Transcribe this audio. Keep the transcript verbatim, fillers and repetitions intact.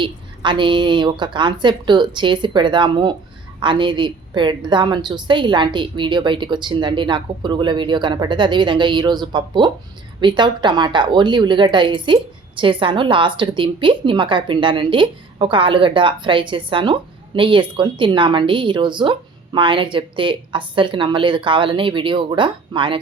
అనే ఒక కాన్సెప్ట్ చేసి పెడదాము అనేది పెడదామని చూస్తే ఇలాంటి వీడియో బయటికి వచ్చిందండి. నాకు పురుగుల వీడియో కనపడ్డది. అదేవిధంగా ఈరోజు పప్పు వితౌట్ టమాటా, ఓన్లీ ఉల్లిగడ్డ వేసి చేశాను. లాస్ట్కి దింపి నిమ్మకాయ పిండానండి. ఒక ఆలుగడ్డ ఫ్రై చేశాను, నెయ్యి వేసుకొని తిన్నామండి. ఈరోజు మా ఆయనకు చెప్తే అస్సలకి నమ్మలేదు. కావాలనే ఈ వీడియో కూడా మా ఆయనకు.